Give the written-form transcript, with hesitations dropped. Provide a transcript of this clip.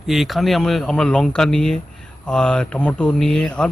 এখানে আমরা লঙ্কা নিয়ে, আর টমেটো নিয়ে আর।